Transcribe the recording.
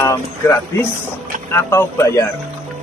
Gratis atau bayar?